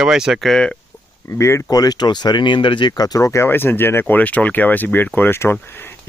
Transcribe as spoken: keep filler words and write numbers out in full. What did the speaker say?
કહેવાય છે કે બેડ કોલેસ્ટ્રોલ, શરીરની અંદર જે કચરો કહેવાય છે ને, જેને કોલેસ્ટ્રોલ કહેવાય છે, બેડ કોલેસ્ટ્રોલ.